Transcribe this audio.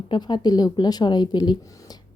একটা পাতিলে ওগুলো সরাই ফেলি।